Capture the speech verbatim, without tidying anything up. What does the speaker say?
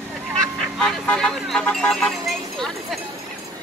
Honestly, that was my. Honestly.